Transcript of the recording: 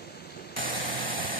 (no speech)